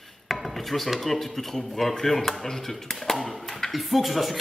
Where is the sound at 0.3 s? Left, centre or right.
Centre.